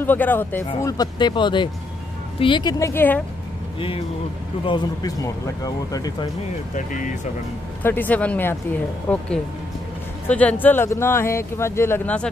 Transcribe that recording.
वगैरह होते हैं, फूल, पत्ते, पौधे. तो ये कितने की है? ये वो 2000 rupees more, like वो 35 में 37. 37 में आती है. ओके. सो ज्यांचं लग्न आहे किंवा जे लग्नासाठी.